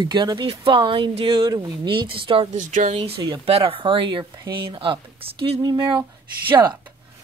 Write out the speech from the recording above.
You're gonna be fine, dude. We need to start this journey, so you better hurry your pain up. Excuse me, Marill. Shut up.